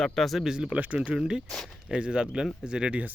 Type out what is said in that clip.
জাতটা আছে বিজলি প্লাস 2020, এই যে জাতগুলো এই যে রেডি আছে।